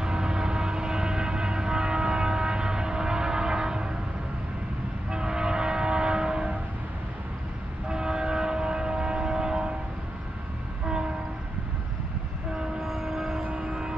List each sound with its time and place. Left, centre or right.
0.0 s train: right
5.1 s train: right
7.9 s train: right
10.9 s train: right
12.8 s vehicle: centre
13.6 s vehicle: right